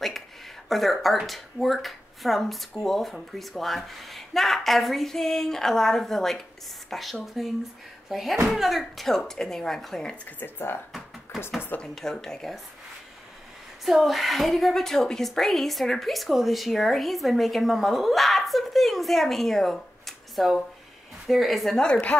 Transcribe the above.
Like, or their artwork from school, from preschool on. Not everything, a lot of the like special things. So I had another tote and they were on clearance because it's a Christmas looking tote, I guess. So I had to grab a tote because Brady started preschool this year and he's been making Mama lots of things, haven't you? So there is another pile.